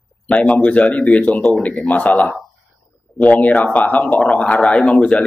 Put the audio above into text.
Nah, Imam Ghazali duwe contoh unik masalah wong ora paham kok roh arah. Imam Ghazali.